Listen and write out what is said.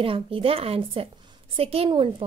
Gram. இதான் answer. Second one.